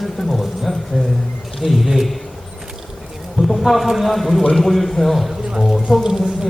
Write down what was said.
했던 거거든요. 네. 근데 이게 보통 파업하면 노조 월급 올려주세요. 뭐 처우 개선해주세요.